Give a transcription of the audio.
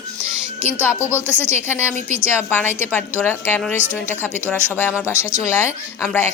কিন্তু আপু বলতেছে যে এখানে আমি পিৎজা বানাইতে পারি, তোরা কেন রেস্টুরেন্টে খাবি, তোরা সবাই আমার বাসায় চলে আয়, আমরা।